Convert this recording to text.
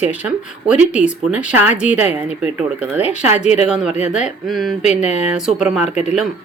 ശേഷം 1 ടീസ്പൂണ് ഷാജീര ഞാനിപ്പോൾ ഇട്ട് കൊടുക്കുന്നത്. ഷാജീരകം എന്ന് പറഞ്ഞത് പിന്നെ സൂപ്പർ മാർക്കറ്റിലും